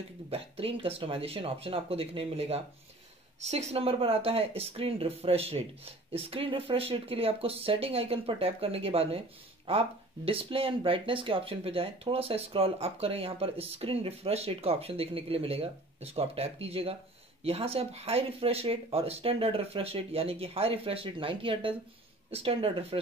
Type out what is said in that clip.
क्योंकि बेहतरीन customization option आपको देखने मिलेगा। 6 नंबर पर आता है screen refresh rate. Screen refresh rate के लिए आपको सेटिंग आइकन पर टैप करने के बाद में आप display and brightness के ऑप्शन पे जाएं, थोड़ा सा स्क्रॉल अप करें, यहाँ पर screen refresh rate का ऑप्शन देखने के लिए मिलेगा, इसको आप टैप कीजिएगा। यहाँ से आप high refresh rate और standard refresh rate, यानी कि high refresh rate 90 hertz, standard refresh